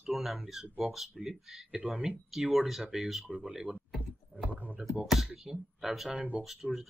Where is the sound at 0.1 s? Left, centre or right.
Centre.